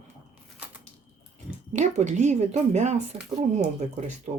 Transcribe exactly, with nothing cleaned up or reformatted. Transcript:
Для подліви, до м'яса, кругом використовую.